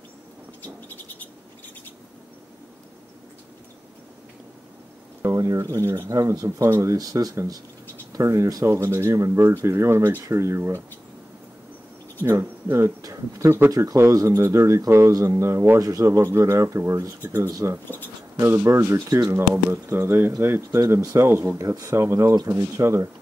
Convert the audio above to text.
When you're having some fun with these siskins, turning yourself into a human bird feeder, you want to make sure you put your clothes in the dirty clothes and wash yourself up good afterwards, because the birds are cute and all, but they themselves will get salmonella from each other.